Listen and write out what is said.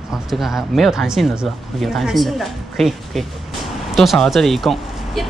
啊，这个还没有弹性的是吧？有弹性的，可以可以。多少啊？这里一共？